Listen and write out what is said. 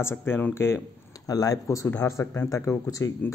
सकते हैं, उनके लाइफ को सुधार सकते हैं, ताकि वो कुछ।